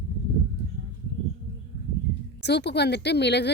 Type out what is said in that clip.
சூப்புக்கு வந்துட்டு மிளகு,